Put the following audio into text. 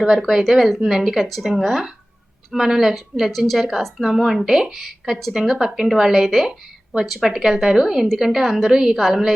వరకు అయితే వెళ్తుందండి ఖచ్చితంగా. మనం లచ్చించారు కాస్తున్నాము అంటే ఖచ్చితంగా పక్కింటి వాళ్ళు అయితే వచ్చి పట్టుకెళ్తారు. ఎందుకంటే అందరూ ఈ కాలంలో.